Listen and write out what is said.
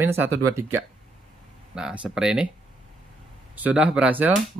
123. Nah, seperti ini. Sudah berhasil.